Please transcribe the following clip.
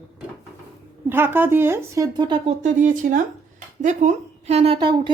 ঢাকা দিয়ে সেদ্ধটা করতে দিয়েছিলাম। দেখুন ফেনাটা উঠে।